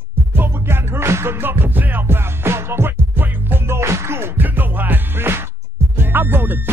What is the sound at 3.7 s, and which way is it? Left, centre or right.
Music, right.